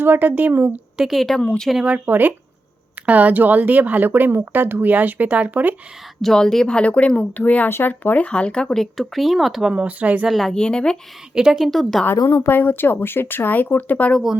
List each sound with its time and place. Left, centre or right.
0.0 s speech: right
1.1 s speech: centre
2.0 s speech: right
6.2 s a woman's voice: centre
6.8 s speech: left
8.2 s speech: left
8.8 s speech: centre
9.7 s speech: right
10.2 s speech: centre
10.5 s speech: left
11.3 s a woman's voice: centre
11.6 s speech: centre
12.0 s speech: left